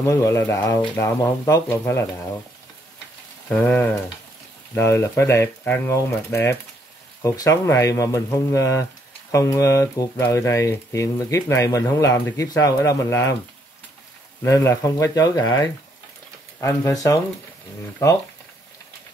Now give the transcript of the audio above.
Mới gọi là đạo. Đạo mà không tốt là không phải là đạo. Đời là phải đẹp, ăn ngon mặc đẹp. Cuộc sống này mà mình không, cuộc đời này hiện kiếp này mình không làm thì kiếp sau ở đâu mình làm. Nên là không có chối cãi. Anh phải sống tốt.